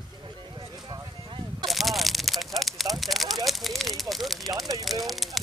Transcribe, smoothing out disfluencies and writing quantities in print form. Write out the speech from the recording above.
Jeg har en fantastisk sangstemme. Nu skal jeg ikke kunne sige, hvor dygtige andre I er blevet.